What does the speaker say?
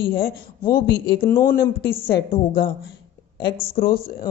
है वो भी एक non empty set होगा। X cross.